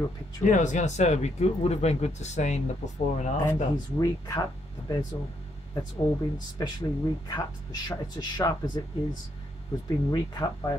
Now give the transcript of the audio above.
A picture. Yeah, I was going to say it'd be good. Would have been good to see the before and after. And he's recut the bezel. That's all been specially recut. It's as sharp as it is. It was been recut by a